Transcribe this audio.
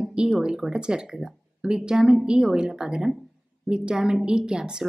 E oil കൂടെ ചേർക്കുക. Vitamin E ഓയിലിന് പകരം vitamin E capsule.